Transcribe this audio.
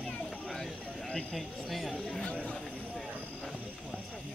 He can't stand.